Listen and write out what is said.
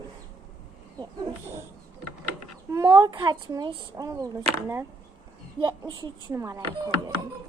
70. Mor kaçmış. Onu buldum şimdi. 73 numaraya koyuyorum.